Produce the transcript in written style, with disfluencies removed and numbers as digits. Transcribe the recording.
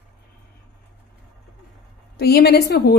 तो ये मैंने इसमें होल।